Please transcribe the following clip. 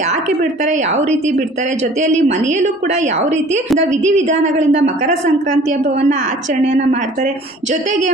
ಯಾಕೆ ಬಿಡ್ತಾರೆ, ಯಾವ ರೀತಿ ಬಿಡ್ತಾರೆ, ಜೊತೆಯಲ್ಲಿ ಮನೆಯಲ್ಲೂ ಕೂಡ ಯಾವ ರೀತಿ ವಿಧಿವಿಧಾನಗಳಿಂದ ಮಕರ ಸಂಕ್ರಾಂತಿ ಹಬ್ಬವನ್ನು ಆಚರಣೆಯನ್ನ ಮಾಡ್ತಾರೆ, ಜೊತೆಗೆ.